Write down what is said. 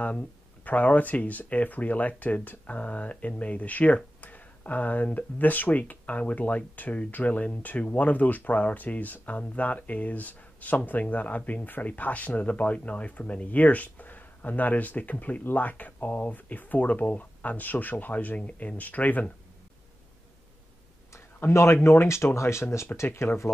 Priorities if re-elected in May this year. And this week I would like to drill into one of those priorities, and that is something that I've been fairly passionate about now for many years, and that is the complete lack of affordable and social housing in Strathaven. I'm not ignoring Stonehouse in this particular vlog.